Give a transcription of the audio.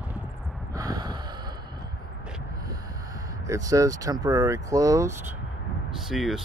It says temporary closed. See you.